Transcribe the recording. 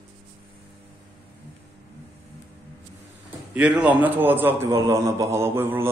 Yeri laminat olacaq, divarlarına bahalı boy vurulacaq.